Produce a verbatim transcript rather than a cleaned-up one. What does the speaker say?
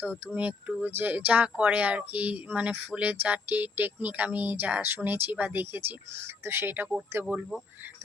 তো তুমি একটু যে যা করে আর কি, মানে ফুলের যা টেকনিক আমি যা শুনেছি বা দেখেছি, তো সেটা করতে বলবো। তো।